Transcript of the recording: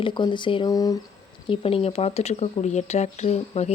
வந்து சேரும். இப்போ நீங்கள் பார்த்துட்ருக்கக்கூடிய டிராக்டரு.